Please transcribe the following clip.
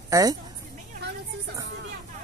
哎。他们吃什么？